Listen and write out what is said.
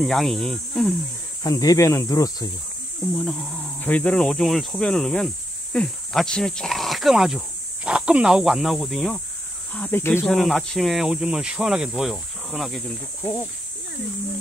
양이 한 4배는 늘었어요. 어머나. 저희들은 오줌을 소변을 넣으면 아침에 조금 아주 조금 나오고 안 나오거든요. 아, 맥혀서. 요새는 아침에 오줌을 시원하게 넣어요. 시원하게 좀 넣고.